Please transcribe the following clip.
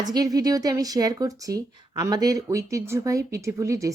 আজকের ভিডিওতে আমি শেয়ার করছি আমাদের ঐতিহ্যবাহী পিঠেপুলির।